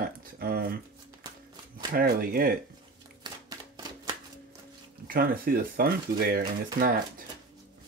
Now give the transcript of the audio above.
Entirely it. I'm trying to see the sun through there, and it's not.